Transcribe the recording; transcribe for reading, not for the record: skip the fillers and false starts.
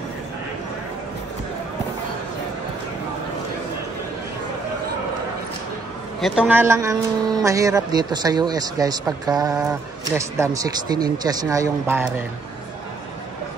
Ito nga lang ang mahirap dito sa US guys, pagka less than 16 inches nga yung barrel.